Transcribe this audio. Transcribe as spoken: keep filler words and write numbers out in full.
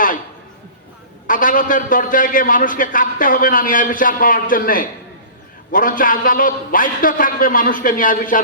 আদালতের দরজায় গিয়ে মানুষকে কাঁদতে হবে না ন্যায় বিচার পাওয়ার জন্যে, বরঞ্চ আদালত বাধ্য থাকবে মানুষকে ন্যায় বিচার।